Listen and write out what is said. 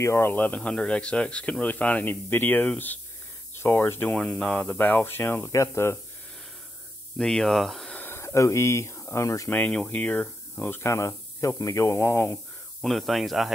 GR1100XX. Couldn't really find any videos as far as doing the valve shims. I've got the OE owner's manual here. It was kind of helping me go along. One of the things I